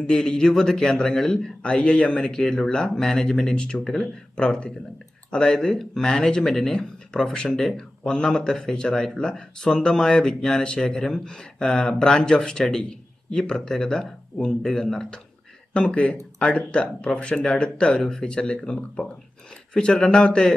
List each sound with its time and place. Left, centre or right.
0.0 s speech: centre
1.6 s speech: left
15.7 s speech: left